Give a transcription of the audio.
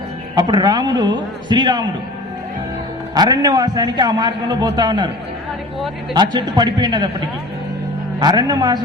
అప్పుడు రాముడు, శ్రీరాముడు అరణ్యవాసానికి ఆ మార్గంలో పోతా ఉన్నారు. ఆ చెట్టు పడిపోయినది అప్పటికి. అరణ్యవాసం.